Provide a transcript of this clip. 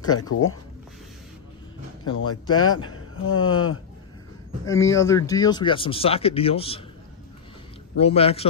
Kind of cool. Kind of like that. Any other deals? We got some socket deals. Rollbacks